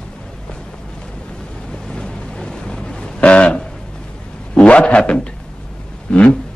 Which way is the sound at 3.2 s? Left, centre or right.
Left.